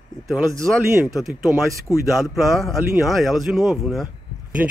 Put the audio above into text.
Então elas desalinham, então tem que tomar esse cuidado para alinhar elas de novo, né? A gente